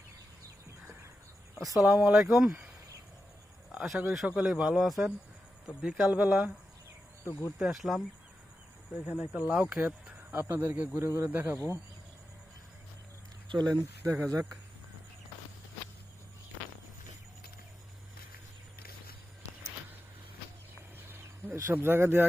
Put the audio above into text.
আসসালামু আলাইকুম, আশা করি সকলেই ভালো আছেন। তো বিকালবেলা একটু ঘুরতে আসলাম। তো এখানে একটা লাউ ক্ষেত আপনাদেরকে ঘুরে ঘুরে দেখাবো, চলেন দেখা যাক। এসব জায়গা দিয়ে।